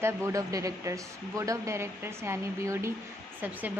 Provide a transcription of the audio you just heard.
Board of directors. Board of directors यानी BOD सबसे।